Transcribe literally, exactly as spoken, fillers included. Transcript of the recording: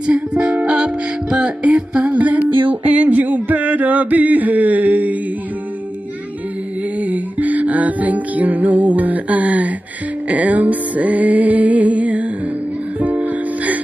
Up, but if I let you in, you better behave. I think you know what I am saying.